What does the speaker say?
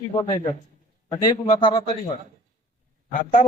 বলে এটা, মানে এগুলা তাড়াতাড়ি হয়। আর তার।